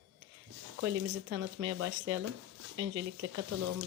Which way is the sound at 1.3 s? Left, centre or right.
Right.